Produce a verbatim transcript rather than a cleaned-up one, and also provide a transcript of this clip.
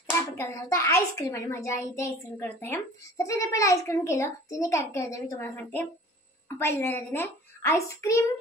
तर आपण करणार होतो आईस्क्रीम आणि माझ्या आई ते आईस्क्रीम करत आहे. तर तिने पहिलं आईस्क्रीम केलं. तिने काय केलं ते मी तुम्हाला सांगते. पहिल्यांदा तिने आईस्क्रीम.